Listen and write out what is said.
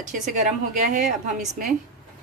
अच्छे से गर्म हो गया है। अब हम इसमें